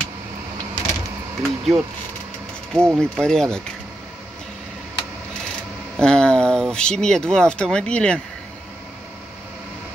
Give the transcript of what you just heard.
Придет в полный порядок. В семье два автомобиля.